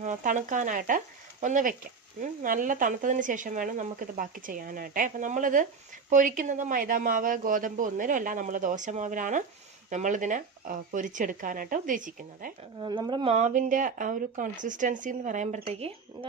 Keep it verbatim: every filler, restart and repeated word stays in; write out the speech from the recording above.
തണുക്കാനായിട്ട് ഒന്ന് വെക്കാം. നല്ല തണുത്തതിന് ശേഷം വേണം നമുക്കിത് ബാക്കി ചെയ്യാനായിട്ട്. അപ്പം നമ്മളിത് പൊരിക്കുന്നത് മൈദാമാവ്, ഗോതമ്പ് ഒന്നിലുമല്ല, നമ്മൾ ദോശമാവിലാണ് നമ്മളിതിനെ പൊരിച്ചെടുക്കാനായിട്ട് ഉദ്ദേശിക്കുന്നത്. നമ്മുടെ മാവിന്റെ ആ ഒരു കൺസിസ്റ്റൻസി എന്ന് പറയുമ്പോഴത്തേക്ക്.